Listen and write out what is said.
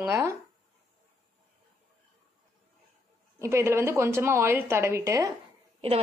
இப்போ இதில் வந்து கொஞ்சமாக ஆயில் தடவிட்டு இதை